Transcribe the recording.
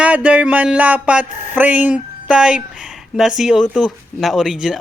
Another manlapat frame type na CO2 na original.